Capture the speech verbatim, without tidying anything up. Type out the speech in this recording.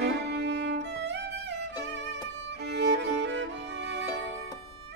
(no speech)